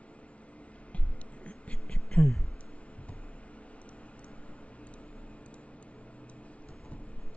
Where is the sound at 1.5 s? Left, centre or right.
Left.